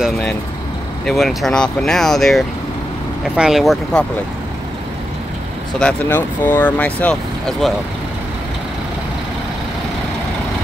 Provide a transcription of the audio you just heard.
Them and it wouldn't turn off, but now they're finally working properly. So that's a note for myself as well.